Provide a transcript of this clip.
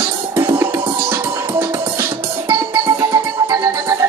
(no speech)